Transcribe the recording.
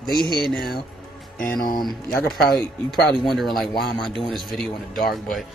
They here now, and you all you probably wondering like why am I doing this video in the dark, but